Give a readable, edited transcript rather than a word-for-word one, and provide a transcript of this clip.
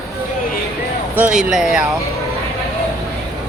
ซื้ออีกแล้ว